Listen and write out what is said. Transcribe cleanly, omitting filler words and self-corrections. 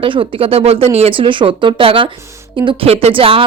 সত্যি কথা বলতে নিয়েছিল 70 টাকা, কিন্তু খেতে যা।